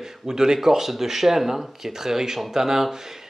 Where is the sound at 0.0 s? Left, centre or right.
Centre.